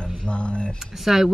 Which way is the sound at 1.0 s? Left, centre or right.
Centre.